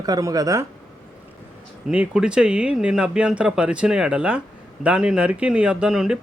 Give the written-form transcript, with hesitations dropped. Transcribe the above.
కరము కదా. నీ కుడి చెయ్యి నిన్ను అభ్యంతర పరిచిన ఎడల దాన్ని నరికి నీ యొద్ద నుండి.